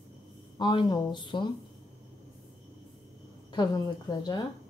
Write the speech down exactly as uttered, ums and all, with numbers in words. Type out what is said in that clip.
Aynı olsun kalınlıkları.